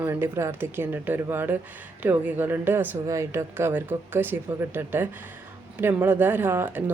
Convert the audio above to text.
വേണ്ടി പ്രാർത്ഥിക്കുന്നുണ്ട്. ഒരുപാട് രോഗികളുണ്ട് അസുഖമായിട്ടൊക്കെ, അവർക്കൊക്കെ ശിഫ കിട്ടട്ടെ. നമ്മളതാ.